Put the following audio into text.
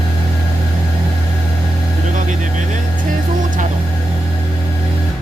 들어가게 되면은 최소 자동.